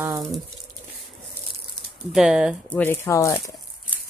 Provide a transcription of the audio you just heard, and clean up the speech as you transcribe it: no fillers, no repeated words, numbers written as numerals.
The, what do you call it?